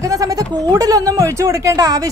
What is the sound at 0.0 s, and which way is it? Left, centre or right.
Speech, centre.